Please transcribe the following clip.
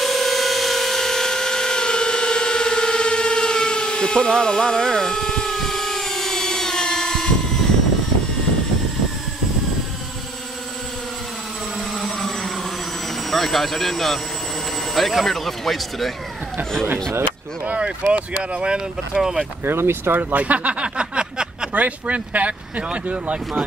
You're putting out a lot of air. All right, guys, I didn't come here to lift weights today. Hey, that's cool. Sorry, folks, we got to land in Potomac. Here, let me start it like this. Brace for impact. Here, I'll do it like mine.